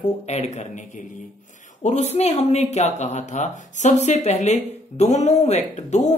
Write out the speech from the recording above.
को ऐड करने के लिए। और उसमें हमने क्या कहा था, सबसे पहले दो